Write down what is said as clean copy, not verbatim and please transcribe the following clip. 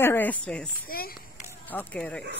Rest, rest. Okay, rest.